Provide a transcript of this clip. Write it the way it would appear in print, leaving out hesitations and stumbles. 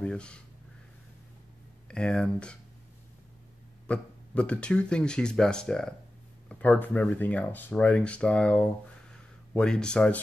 Obvious. But the two things he's best at, apart from everything else, the writing style, what he decides.